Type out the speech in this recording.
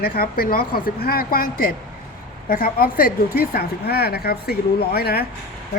นะครับ เป็นล้อขอบ 15 กว้าง 7 นะครับออฟเซ็ตอยู่ที่ 35 นะครับ4รูร้อยนะ